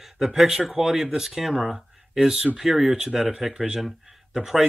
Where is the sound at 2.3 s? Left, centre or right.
Right.